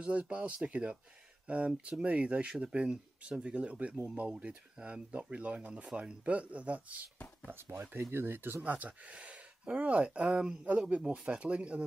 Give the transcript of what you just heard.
Those bars sticking up. To me, they should have been something a little bit more moulded, not relying on the foam. But that's my opinion, and it doesn't matter. All right, a little bit more fettling, and then